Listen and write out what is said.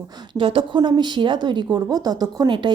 যতক্ষণ আমি শিরা তৈরি করব ততক্ষণ এটা।